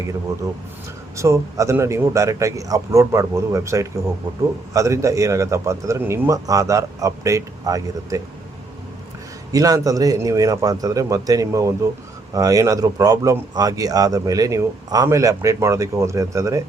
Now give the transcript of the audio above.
ಆಗಿರ್ಬೋದು. ಸೊ ಅದನ್ನು ನೀವು ಡೈರೆಕ್ಟಾಗಿ ಅಪ್ಲೋಡ್ ಮಾಡ್ಬೋದು ವೆಬ್ಸೈಟ್ಗೆ ಹೋಗ್ಬಿಟ್ಟು. ಅದರಿಂದ ಏನಾಗುತ್ತಪ್ಪ ಅಂತಂದರೆ ನಿಮ್ಮ ಆಧಾರ್ ಅಪ್ಡೇಟ್ ಆಗಿರುತ್ತೆ. ಇಲ್ಲ ಅಂತಂದರೆ ನೀವು ಏನಪ್ಪ ಅಂತಂದರೆ ಮತ್ತೆ ನಿಮ್ಮ ಒಂದು ಏನಾದರೂ ಪ್ರಾಬ್ಲಮ್ ಆಗಿ ಆದ ಮೇಲೆ ನೀವು ಆಮೇಲೆ ಅಪ್ಡೇಟ್ ಮಾಡೋದಕ್ಕೆ ಹೋದರೆ ಅಂತಂದರೆ.